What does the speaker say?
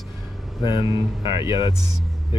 Then, all right, yeah, that's